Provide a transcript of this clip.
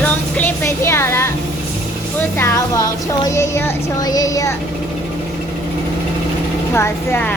ลงคลิปไปเที่ยวแล้ว ผู้สาวบอกโชว์เยอะๆ โชว์เยอะๆ ถอดเสื้อ